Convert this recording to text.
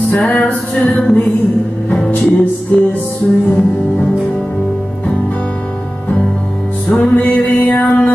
Sounds to me just as sweet. So maybe I'm